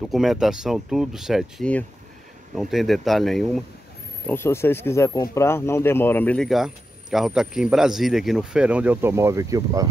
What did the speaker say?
Documentação tudo certinho, não tem detalhe nenhuma. Então se vocês quiserem comprar, não demora a me ligar. O carro tá aqui em Brasília, aqui no Feirão de Automóvel, aqui.